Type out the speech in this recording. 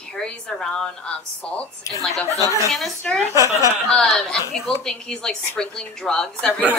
Carries around salt in like a film canister, and people think he's like sprinkling drugs everywhere.